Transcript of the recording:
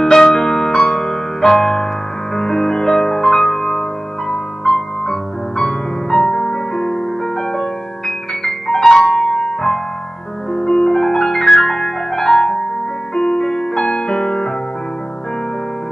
(no speech)